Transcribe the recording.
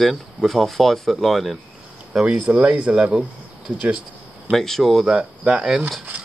In with our 5-foot line in. Now we use the laser level to just make sure that that end